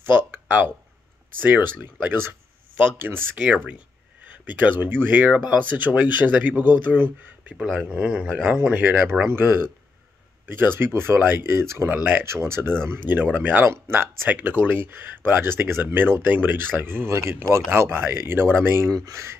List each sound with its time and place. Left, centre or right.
0.0 s a sound: right
1.4 s speech: right
4.3 s speech: right
8.7 s speech: right
12.0 s speech: right
12.3 s speech: right
18.9 s speech: right